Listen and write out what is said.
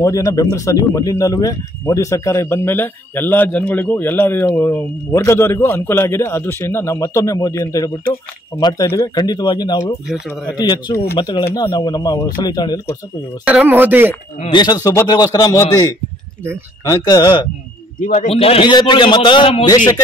ಮೋದಿಯನ್ನು ಬೆಂಬಲಿಸ್ತಾ ಇದೀವಿ. ಮೊದಲಿಂದಲೂ ಮೋದಿ ಸರ್ಕಾರ ಬಂದ ಮೇಲೆ ಎಲ್ಲ ಜನಗಳಿಗೂ ಎಲ್ಲ ವರ್ಗದವರಿಗೂ ಅನುಕೂಲ ಆಗಿದೆ. ಆ ದೃಷ್ಟಿಯಿಂದ ನಾವು ಮತ್ತೊಮ್ಮೆ ಮೋದಿ ಅಂತ ಹೇಳ್ಬಿಟ್ಟು ಮಾಡ್ತಾ ಇದ್ದೀವಿ. ಖಂಡಿತವಾಗಿ ನಾವು ಅತಿ ಹೆಚ್ಚು ಮತಗಳನ್ನು ನಾವು ನಮ್ಮ ಹೊಸಳ್ಳಿ ತಾಣದಲ್ಲಿ ಕೊಡ್ಸೋಕೆ ವ್ಯವಸ್ಥೆ. ಮೋದಿ ದೇಶದ ಸುಭದ್ರೆಗೋಸ್ಕರ ಮೋದಿ, ಬಿಜೆಪಿಗೆ ಮತ, ದೇಶಕ್ಕೆ.